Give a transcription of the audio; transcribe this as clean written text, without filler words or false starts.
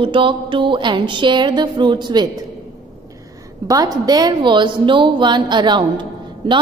Talk to and share the fruits with. But there was no one around.